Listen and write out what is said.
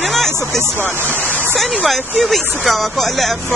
Notice of this one. So anyway, a few weeks ago I got a letter from